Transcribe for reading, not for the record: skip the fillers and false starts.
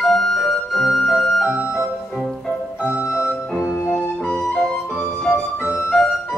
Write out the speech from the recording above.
(no speech)